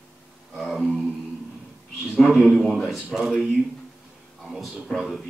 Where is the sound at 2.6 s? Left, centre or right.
Centre.